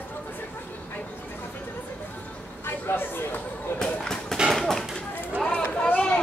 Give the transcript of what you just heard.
Assim, ó.